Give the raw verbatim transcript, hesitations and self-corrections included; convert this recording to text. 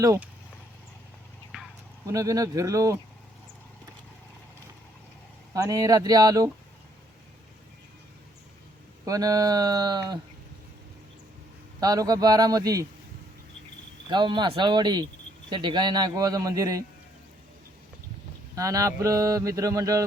आलो, पुन्हा बिन फिरलो आणि रात्री आलो. पण अं, तालुका बारामती, गाव मासाळवाडी, त्या ठिकाणी नागोबाचं मंदिर आहे आणि आपलं मित्रमंडळ.